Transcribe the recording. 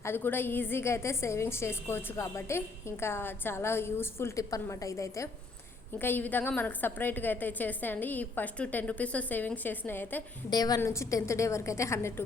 అది కూడా ఈజీగా అయితే సేవింగ్స్ చేసుకోవచ్చు కాబట్టి ఇంకా చాలా యూస్ఫుల్ టిప్ అనమాట ఇదైతే. ఇంకా ఈ విధంగా మనకు సపరేట్గా అయితే చేస్తే అండి, ఈ first 10 rupees savings చేసిన అయితే డే 1 నుంచి 10th day వరకు అయితే 100.